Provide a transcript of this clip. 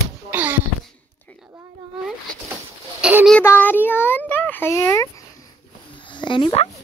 Turn the light on. Anybody under here? Anybody?